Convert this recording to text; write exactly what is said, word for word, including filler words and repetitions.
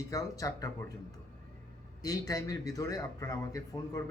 বিকাল চারটা পর্যন্ত। এই টাইমের ভিতরে আপনারা আমাকে ফোন করবেন।